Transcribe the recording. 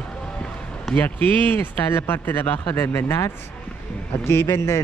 Y aquí está la parte de abajo de Menards. Aquí venden